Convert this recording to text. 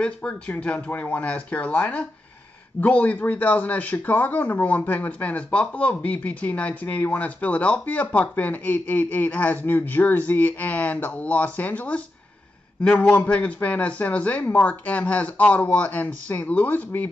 Pittsburgh. Toontown 21 has Carolina. Goalie 3000 has Chicago. Number 1 Penguins fan has Buffalo. VPT 1981 has Philadelphia. Puck fan 888 has New Jersey and Los Angeles. Number 1 Penguins fan has San Jose. Mark M has Ottawa and St. Louis.